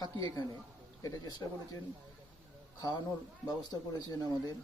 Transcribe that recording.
থাকি এখানে, এটা চেষ্টা করেছেন, খাওয়ানোর ব্যবস্থা করেছেন আমাদের।